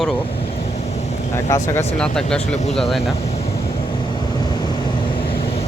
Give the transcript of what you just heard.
বড়, কাছাকাছি না থাকলে আসলে বোঝা যায় না।